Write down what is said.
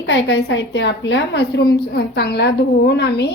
काय काय साहित्य आपलं, मशरूम चांगला धुवून आम्ही.